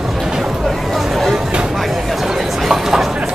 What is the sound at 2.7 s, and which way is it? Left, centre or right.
Vehicle, centre.